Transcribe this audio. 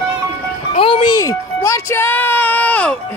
Umi, watch out!